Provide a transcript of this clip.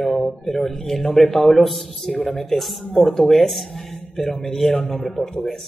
Pero el nombre Paulo seguramente es portugués, pero me dieron nombre portugués.